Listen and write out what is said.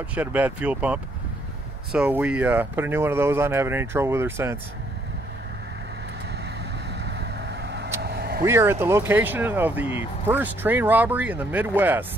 She had a bad fuel pump. So we put a new one of those on, haven't any trouble with her since. We are at the location of the first train robbery in the Midwest.